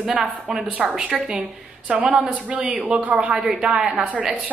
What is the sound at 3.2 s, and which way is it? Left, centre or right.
Speech, centre.